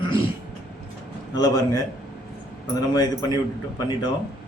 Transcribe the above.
நல்லா பாருங்கள், வந்து நம்ம இது பண்ணிட்டோம்.